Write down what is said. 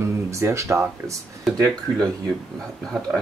sehr stark ist. Der Kühler hier hat